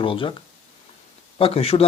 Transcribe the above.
Olacak. Bakın, şuradan.